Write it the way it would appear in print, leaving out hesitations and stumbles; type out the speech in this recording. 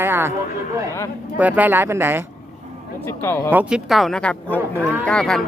อ่ะ เปิดไว้หลายเป็นไหน 69ครับ 69นะครับ69,000